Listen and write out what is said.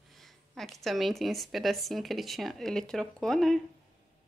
Aqui também tem esse pedacinho que ele trocou, né?